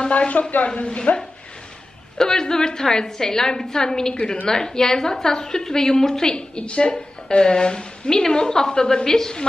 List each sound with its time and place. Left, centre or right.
0.1 s a woman's voice: left
0.7 s a woman's voice: left
2.1 s a woman's voice: centre